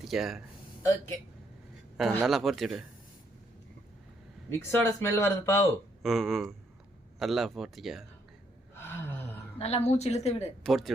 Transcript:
Okay. நல்லா போர்த்தி விடு. விக்ஸோட ஸ்மெல் வருது பாவு. ம் ம் நல்லா போர்த்திக்க. நல்லா மூச்சு இழுத்து விடு. போர்த்தி.